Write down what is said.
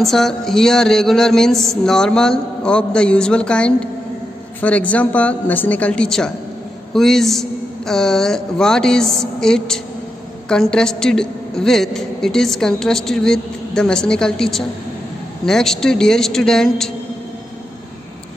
Answer here, regular means normal, of the usual kind. For example, mechanical teacher. Who is what is it contrasted with? It is contrasted with the mechanical teacher. Next, dear student.